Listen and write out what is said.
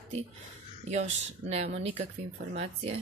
Još nemamo nikakve informacije.